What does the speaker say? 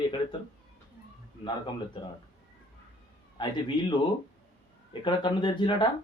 ఎక్కడ ఎత్తారు? నరకంలో ఎత్తారు అన్నట్టు. అయితే వీళ్ళు ఎక్కడ కన్ను తెరిచిరట?